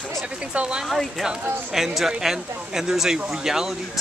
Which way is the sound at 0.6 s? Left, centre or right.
Centre.